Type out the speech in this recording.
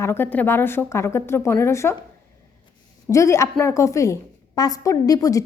কারো ক্ষেত্রে 1200, কারো ক্ষেত্রে 1500। যদি আপনার কফিল পাসপোর্ট ডিপোজিট।